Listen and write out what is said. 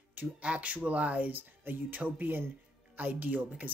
to actualize a utopian ideal, because